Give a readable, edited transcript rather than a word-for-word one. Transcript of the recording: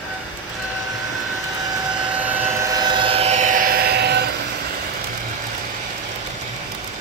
(no speech)